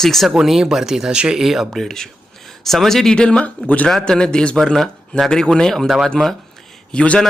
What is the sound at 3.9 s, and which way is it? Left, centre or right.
A man's voice, centre.